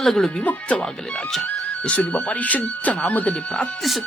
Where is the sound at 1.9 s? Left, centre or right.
Left.